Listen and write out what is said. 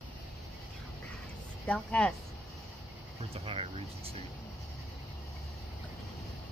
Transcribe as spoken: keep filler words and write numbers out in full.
Don't cuss. We're at the Hyatt Regency.